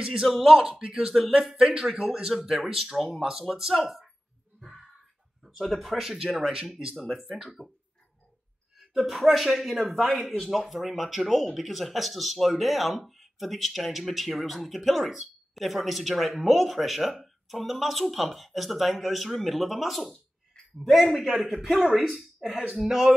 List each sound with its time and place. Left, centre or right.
0.0 s speech: centre
5.4 s speech: centre
7.0 s speech: centre
9.0 s speech: centre
21.3 s speech: centre
22.1 s speech: centre